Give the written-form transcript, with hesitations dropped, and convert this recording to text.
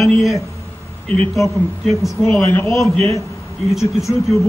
Ranije ili tijekom školovanja ovdje ili ćete čuti u